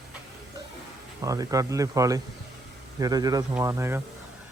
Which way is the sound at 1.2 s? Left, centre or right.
Centre.